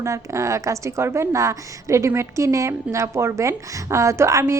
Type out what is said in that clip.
কাজটি করবেন না রেডিমেড কিনে পরবেন। তো আমি